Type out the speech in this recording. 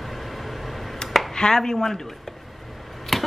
However you want to do it.